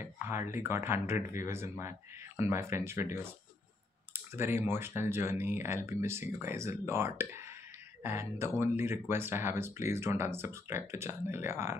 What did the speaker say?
Hardly got 100 views on my French videos. It's a very emotional journey. I'll be missing you guys a lot. And the only request I have is please don't unsubscribe the channel, yaar.